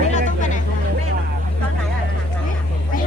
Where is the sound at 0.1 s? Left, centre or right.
Left.